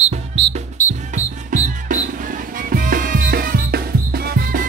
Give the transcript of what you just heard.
(no speech)